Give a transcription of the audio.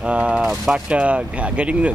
But getting